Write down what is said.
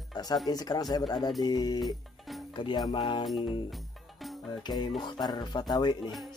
Saat ini sekarang saya berada di kediaman Kiai Mukhtar Fatawi nih.